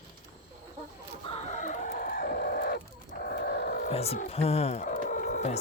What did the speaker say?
85